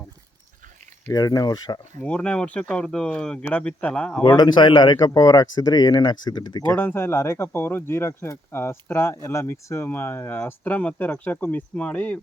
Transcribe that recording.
ಎರಡನೇ ವರ್ಷ. ಮೂರನೇ ವರ್ಷಕ್ಕೆ ಅವ್ರದ್ದು ಗಿಡ ಬಿತ್ತಲ್ಲ. Golden soil, areca power ಹಾಕ್ಸಿದ್ರಿ, ಏನೇನು ಹಾಕ್ಸಿದ್ರಿ ಇದಕ್ಕೆ? Golden soil, areca power, ಜೀರಕ್ಷ, ಅಸ್ತ್ರ ಎಲ್ಲ ಮಿಕ್ಸ್, ಅಸ್ತ್ರ ಮತ್ತೆ ರಕ್ಷಕ್ಕೂ ಮಿಕ್ಸ್ ಮಾಡಿ.